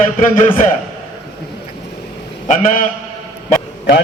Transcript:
ప్రయత్నం చేశా అన్నా.